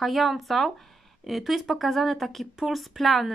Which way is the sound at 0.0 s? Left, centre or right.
Centre.